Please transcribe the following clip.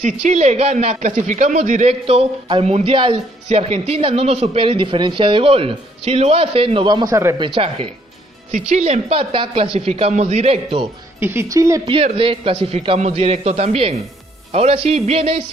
Si Chile gana, clasificamos directo al Mundial si Argentina no nos supera en diferencia de gol. Si lo hace, nos vamos a repechaje. Si Chile empata, clasificamos directo. Y si Chile pierde, clasificamos directo también. Ahora sí, viene.